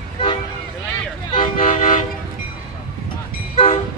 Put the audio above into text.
Right here.